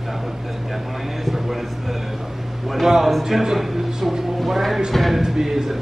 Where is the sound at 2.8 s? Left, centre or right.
Centre.